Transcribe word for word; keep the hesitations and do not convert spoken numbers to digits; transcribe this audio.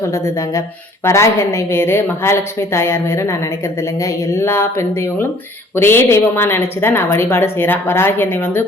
சொல்கிறது தாங்க. வராகி அன்னை வேறு, மகாலட்சுமி தாயார் வேறு நான் நினைக்கிறது இல்லைங்க. எல்லா பெண் தெய்வங்களும் ஒரே தெய்வமாக நினச்சி தான் நான் வழிபாடு செய்கிறேன். வராகி அன்னை வந்து.